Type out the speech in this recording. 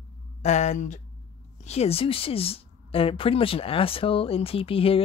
And yeah, Zeus is pretty much an asshole in TP Hero.